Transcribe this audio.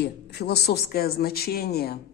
Философское значение.